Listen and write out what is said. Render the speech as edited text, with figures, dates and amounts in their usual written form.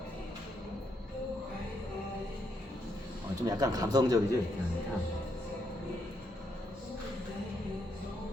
좀 약간 감성적이죠, 이렇게 하니까.